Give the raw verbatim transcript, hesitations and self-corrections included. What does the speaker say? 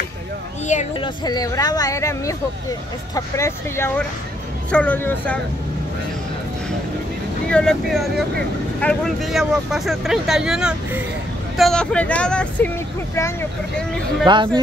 Y él lo celebraba, era mi hijo que está preso y ahora solo Dios sabe. Y yo le pido a Dios que algún día voy a pasar treinta y uno toda fregada sin mi cumpleaños, porque mi hijo me lo